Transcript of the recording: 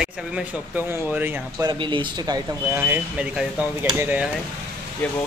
अभी मैं शॉप पे हूँ और यहाँ पर अभी लिस्ट का आइटम गया है, मैं दिखा देता हूँ अभी क्या क्या गया है। ये।